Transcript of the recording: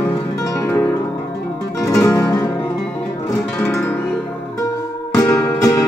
(no speech)